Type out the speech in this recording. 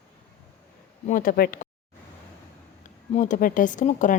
మూత పెట్టేసుకుని ఒక